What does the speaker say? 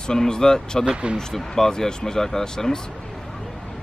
Sonumuzda çadır kurmuştu bazı yarışmacı arkadaşlarımız.